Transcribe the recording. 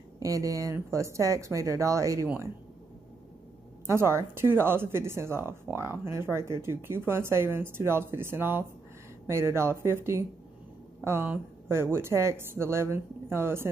And then plus tax made it $1.81. I'm sorry, $2.50 off. Wow. And it's right there too. Coupon savings, $2.50 off, made it $1.50. But with tax, the 11 cents.